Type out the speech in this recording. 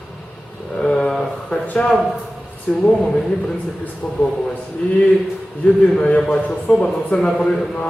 Хоча в цілому мені, в принципі, сподобалось. І єдина, я бачу, особа, ну це на